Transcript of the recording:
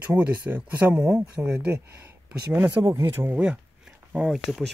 좋은 거 됐어요. 935, 935인데 보시면은 서보가 굉장히 좋은 거고요. 이쪽 보시면.